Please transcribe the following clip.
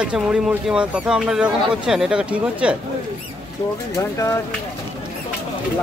হচ্ছে মুড়ি মুড়কি, তাতেও আপনারা এরকম করছেন, এটা ঠিক হচ্ছে? 24 ঘন্টা।